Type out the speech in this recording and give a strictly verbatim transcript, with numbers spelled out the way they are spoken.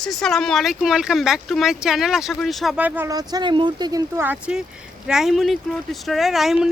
আসসালামু আলাইকুম, welcome back to my channel. আশা করি সবাই ভালো আছেন। এই মুহূর্তে কিন্তু আছি রাহিমুনি ক্লথ স্টোরে। রাহিমুনি।